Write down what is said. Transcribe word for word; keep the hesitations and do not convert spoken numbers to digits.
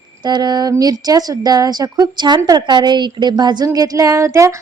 तर मिरच्यासुद्धा अशा खूप छान प्रकारे इकडे भाजून घेतल्या होत्या.